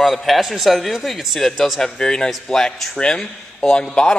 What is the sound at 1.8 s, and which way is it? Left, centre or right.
A man's voice, centre.